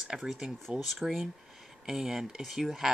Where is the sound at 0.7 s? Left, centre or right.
Centre.